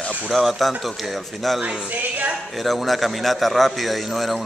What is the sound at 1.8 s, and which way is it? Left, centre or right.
Speech, right.